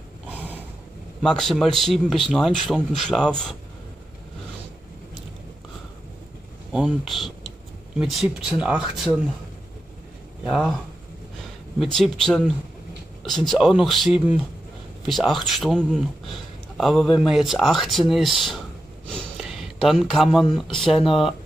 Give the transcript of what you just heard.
Maximal 7 bis 9 Stunden Schlaf. Und mit 17, 18, ja, mit 17 sind es auch noch 7 bis 8 Stunden. Aber wenn man jetzt 18 ist, dann kann man seiner